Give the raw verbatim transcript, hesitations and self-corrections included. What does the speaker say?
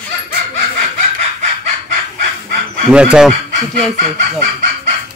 নিয়ে যাও। ছুটি আইছে।